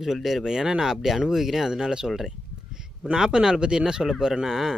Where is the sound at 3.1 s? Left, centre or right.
Centre.